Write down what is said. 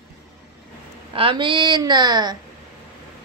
Amin.